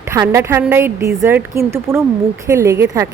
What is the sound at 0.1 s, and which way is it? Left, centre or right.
A woman's voice, centre.